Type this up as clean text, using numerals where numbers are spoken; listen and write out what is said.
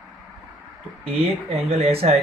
तो एक एंगल ऐसा है।